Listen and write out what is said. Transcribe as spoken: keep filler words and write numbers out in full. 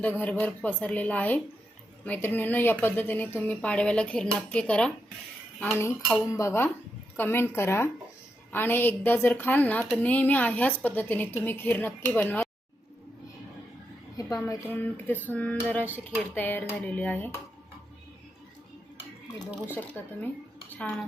घरभर पसरलेला आहे. मैत्रिणींनो, या पद्धतीने तुम्ही पाडव्याला खीर नक्की करा आणि खाऊन बघा, कमेंट करा. आणि एकदा जर खाल ना तर नेहमी ह्याच पद्धतीने तुम्ही खीर नक्की बनवा. हे पहा मैत्रिणींनो, किती सुंदर अशी खीर तयार झालेली आहे. हे बघू शकता तुम्ही, छान.